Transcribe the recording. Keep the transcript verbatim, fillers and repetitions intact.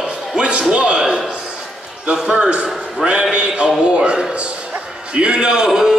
Which was the first Grammy Awards? You know who.